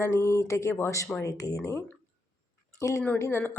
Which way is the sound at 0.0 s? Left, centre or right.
Left.